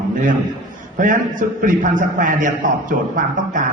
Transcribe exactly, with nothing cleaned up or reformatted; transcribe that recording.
เนื่อง เพราะฉะนั้นผลิตภัณฑ์สแควร์เนี่ยตอบโจทย์ความต้องการ